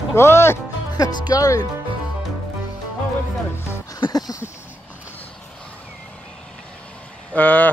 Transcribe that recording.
Right, it's going. Oh, where's it going?